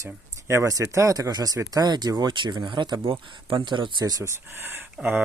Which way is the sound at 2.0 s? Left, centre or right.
Right.